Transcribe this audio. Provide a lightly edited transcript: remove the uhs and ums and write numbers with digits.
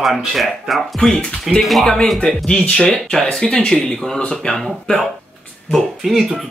Pancetta. Qui tecnicamente dice, cioè è scritto in cirillico, non lo sappiamo, però boh. Finito.